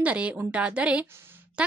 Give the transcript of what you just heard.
ತೊಂದರೆ ಉಂಟಾದರೆ.